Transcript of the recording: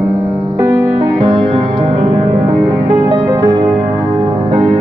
(no speech)